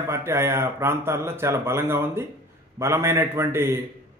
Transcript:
Party ఆయా ప్రాంతాల్లో చాలా బలంగా ఉంది. బలమైనటువంటి